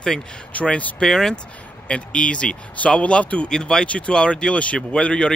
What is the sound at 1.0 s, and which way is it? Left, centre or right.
Speech, centre.